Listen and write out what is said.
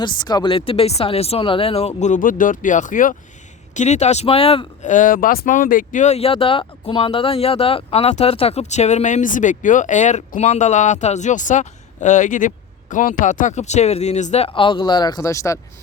Hırsız kabul etti. 5 saniye sonra Renault grubu dörtlü yakıyor. Kilit açmaya basmamı bekliyor ya da kumandadan ya da anahtarı takıp çevirmemizi bekliyor. Eğer kumandalı anahtarınız yoksa gidip kontağı takıp çevirdiğinizde algılar arkadaşlar.